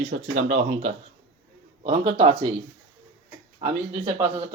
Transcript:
হচ্ছে যে আমরা অহংকার, অহংকার তো আছেই। আমি 2-4-5 হাজার।